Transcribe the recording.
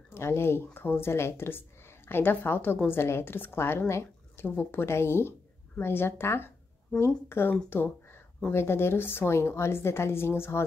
Olha aí, com os eletros. Ainda faltam alguns eletros, claro, né? Que eu vou por aí, mas já tá um encanto, um verdadeiro sonho. Olha os detalhezinhos rosa.